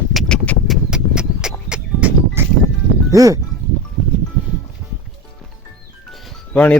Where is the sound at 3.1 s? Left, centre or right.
Right.